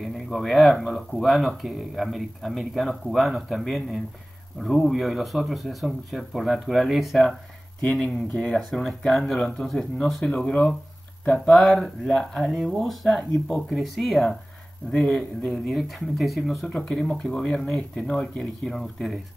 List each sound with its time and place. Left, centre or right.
0.0 s speech: centre
8.3 s speech: centre
8.5 s speech: centre
10.2 s speech: centre
11.2 s speech: centre
14.9 s speech: centre
15.7 s speech: centre